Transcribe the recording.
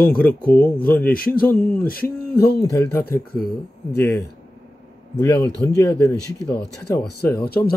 그건 그렇고 우선 이제 신성델타테크 이제 물량을 던져야 되는 시기가 찾아왔어요.